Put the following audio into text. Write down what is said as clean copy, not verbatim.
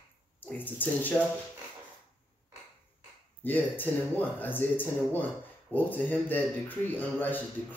It's the 10th chapter. Yeah, 10 and 1. Isaiah 10 and 1. Woe to him that decree unrighteous decree.